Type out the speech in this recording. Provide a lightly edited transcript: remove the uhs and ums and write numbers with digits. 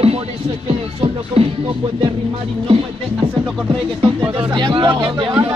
Por eso es que solo con hip hop puede rimar y no puede hacerlo con reggaetón. Te desafío que lo haga.